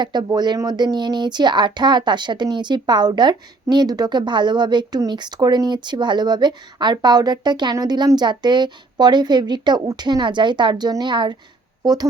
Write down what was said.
একটা বোলের মধ্যে নিয়ে নিয়েছি আঠা, আর তার সাথে নিয়েছি পাউডার। নিয়ে দুটোকে ভালোভাবে একটু মিক্সড করে নিয়েছি ভালোভাবে। আর পাউডারটা কেন দিলাম, যাতে পরে ফেব্রিকটা উঠে না যায় তার জন্যে। আর প্রথম।